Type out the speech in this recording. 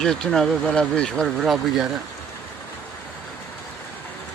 Jê tune be bela bê ji xwe re vira bigere.